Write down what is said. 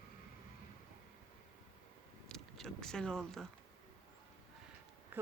Çok güzel oldu.